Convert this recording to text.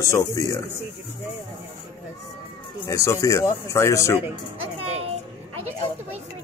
Sophia. Hey, Sophia, try your soup. Okay. I just have to wait for.